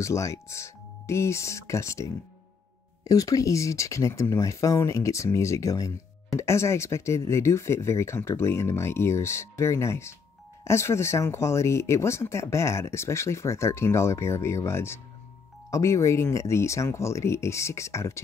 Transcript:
Lights. Disgusting. It was pretty easy to connect them to my phone and get some music going. And as I expected, they do fit very comfortably into my ears. Very nice. As for the sound quality, it wasn't that bad, especially for a $13 pair of earbuds. I'll be rating the sound quality a 6 out of 10.